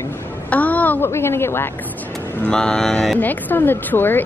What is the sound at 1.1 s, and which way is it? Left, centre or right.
Speech, left.